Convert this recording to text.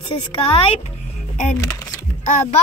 Subscribe and bye.